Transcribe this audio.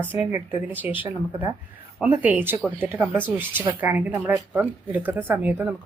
Vaseline എടുത്തതിന് ശേഷം നമുക്കിത് ഒന്ന് തേച്ച് കൊടുത്തിട്ട് നമ്മൾ സൂക്ഷിച്ച് വെക്കുകയാണെങ്കിൽ നമ്മളെപ്പം എടുക്കുന്ന സമയത്ത് നമുക്ക്